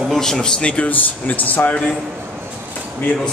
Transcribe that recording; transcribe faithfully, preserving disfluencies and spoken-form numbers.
Evolution of sneakers in its entirety. Me and